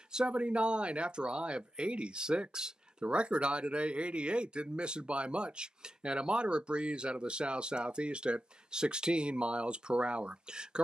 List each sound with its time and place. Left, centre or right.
0.3 s speech: right
3.1 s speech: right
10.5 s speech: right